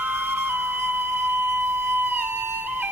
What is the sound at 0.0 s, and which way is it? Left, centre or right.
Flute, right.